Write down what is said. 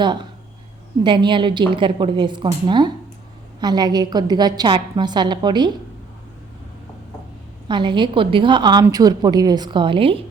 ధనియాలు జీలకర్ర పొడి వేసుకుంటున్నా. అలాగే కొద్దిగా చాట్ మసాలా పొడి, అలాగే కొద్దిగా ఆమ్చూర్ పొడి వేసుకోవాలి.